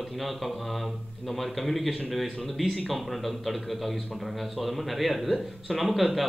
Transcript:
பார்த்தீங்கன்னா இந்த மாதிரி கம்யூனிகேஷன் டிவைஸில் வந்து டிசி காம்பனண்ட் வந்து தடுக்கிறதுக்காக யூஸ் பண்ணுறாங்க. ஸோ அது மாதிரி நிறையா இருக்குது. ஸோ நமக்கு அது தேவை.